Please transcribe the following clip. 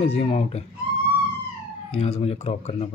Zoom out है, यहाँ से मुझे क्रॉप करना पड़ेगा।